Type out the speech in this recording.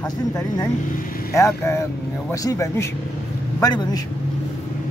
حسین ترین ہن ایک وسیع بے نوش، بڑی بے نوش۔